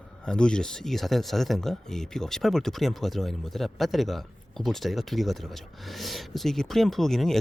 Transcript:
Noiseless 이게 4세대인가? 이 픽업 18V 프리앰프가 들어가 있는 모델에 배터리가 9V짜리가 두 개가 들어가죠. 그래서 이게 프리앰프 기능이.